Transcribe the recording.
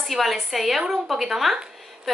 Si vale 6 euros, un poquito más.